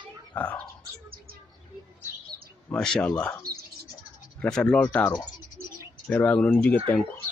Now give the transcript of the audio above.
Waaw, macha Allah, rafet lool, taaru. Weer waa ngi noonu jóge penku.